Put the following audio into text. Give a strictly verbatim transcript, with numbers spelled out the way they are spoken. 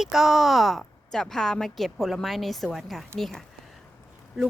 ก็ จะพามาเก็บผลไม้ในสวนค่ะ นี่ค่ะ ลูก